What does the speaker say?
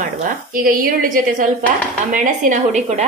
ಮಾಡುವ. ಈಗ ಈರುಳ್ಳಿ ಜೊತೆ ಸ್ವಲ್ಪ ಮೆಣಸಿನ ಹುಡಿ ಕೂಡ.